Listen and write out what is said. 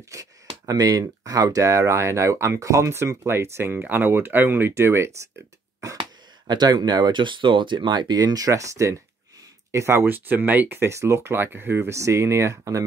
I mean, how dare I? I know I'm contemplating, and I would only do it, I don't know, I just thought it might be interesting if I was to make this look like a Hoover Senior. And I